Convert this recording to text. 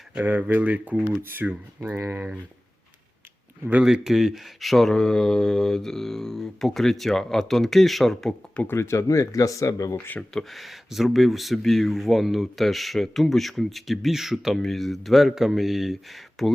велику цю. Великий шар покриття, а тонкий шар покриття, ну, як для себе, в общем-то. Зробив собі в ванну теж тумбочку, ну, тільки більшу, там і з дверками, і.